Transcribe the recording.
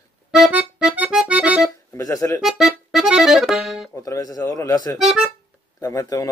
En vez de hacerle otra vez ese adorno, le mete una.